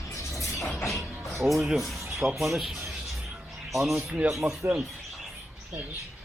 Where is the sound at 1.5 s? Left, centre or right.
Centre.